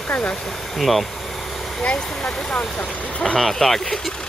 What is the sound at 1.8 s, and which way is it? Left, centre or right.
Speech, left.